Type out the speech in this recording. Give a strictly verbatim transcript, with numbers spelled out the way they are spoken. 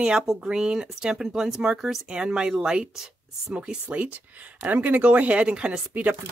Apple Green Stampin' Blends markers and my light Smoky Slate. And I'm gonna go ahead and kind of speed up the